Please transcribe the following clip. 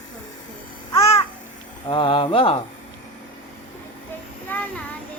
હા. કેટલા.